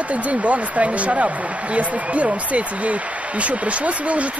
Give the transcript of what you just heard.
Этот день была на стороне Шараповой. И если в первом сете ей еще пришлось выложиться